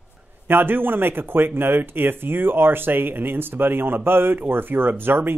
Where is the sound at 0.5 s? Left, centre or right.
Right.